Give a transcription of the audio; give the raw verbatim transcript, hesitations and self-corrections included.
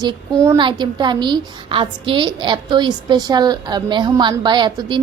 যে কোন আইটেমটা আমি আজকে এত স্পেশাল মেহমান বা এতদিন।